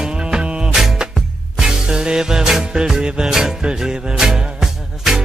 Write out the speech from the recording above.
Deliver us, deliver us, deliver us.